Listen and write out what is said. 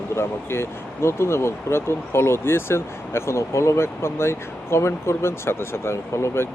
বন্ধুরা আমাকে নতুন এবং পুরাতন ফলো দিয়েছেন, এখনও ফলো ব্যাক পান নাই, কমেন্ট করবেন, সাথে সাথে আমি ফলো ব্যাক।